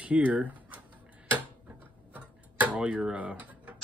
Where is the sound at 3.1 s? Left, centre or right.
Right.